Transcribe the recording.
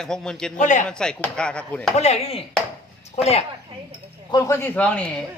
60,000 70,000 มันใส่คุ้มค่าครับผู้นี่ คนแรกนี่ คนแรก คนที่สองนี่